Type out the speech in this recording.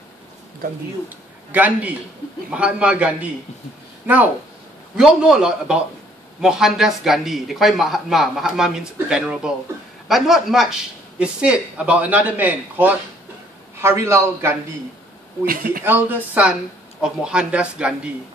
Gandhi. Gandhi. Mahatma Gandhi. Now, we all know a lot about Mohandas Gandhi. They call him Mahatma. Mahatma means venerable. But not much is said about another man called Harilal Gandhi, who is the eldest son of Mohandas Gandhi.